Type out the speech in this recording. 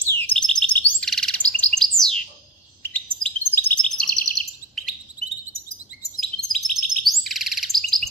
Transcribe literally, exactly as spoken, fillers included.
(no speech)